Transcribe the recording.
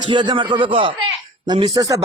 ಯೋಜನೆ ಮಾಡ್ಕೊಡ್ಬೇಕು. ನಮ್ಮ ಮಿಸ್ಸಸ್.